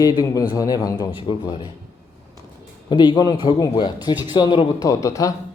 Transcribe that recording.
등분선의 방정식을 구하래. 근데 이거는 결국 뭐야? 두 직선으로부터 어떻다?